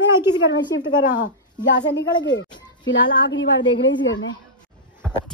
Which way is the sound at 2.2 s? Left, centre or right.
Left.